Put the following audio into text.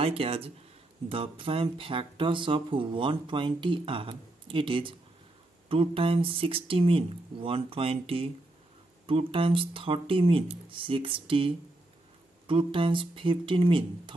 Like as the prime factors of 120 are, it is 2 times 60 mean 120, 2 times 30 mean 60, 2 times 15 mean.